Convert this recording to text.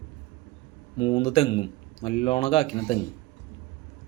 3 തെങ്ങും നല്ലോണം കായ്ക്കുന്ന തെങ്ങ്.